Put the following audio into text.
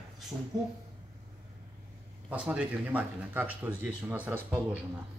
Сумку. Посмотрите внимательно, как что здесь у нас расположено.